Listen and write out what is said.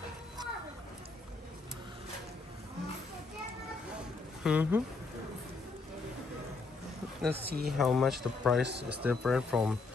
Let's see how much the price is different from